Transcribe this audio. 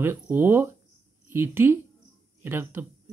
হবে ও ইটি, এটা তো।